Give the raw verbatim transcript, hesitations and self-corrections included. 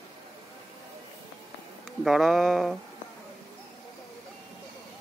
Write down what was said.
দাঁড়া।